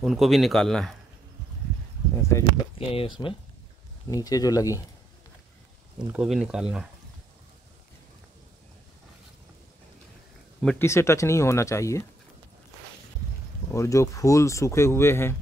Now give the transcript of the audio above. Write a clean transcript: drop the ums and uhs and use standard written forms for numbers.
उनको भी निकालना है। ऐसे जो पत्तियां ये इसमें नीचे जो लगी इनको भी निकालना है। मिट्टी से टच नहीं होना चाहिए। और जो फूल सूखे हुए हैं।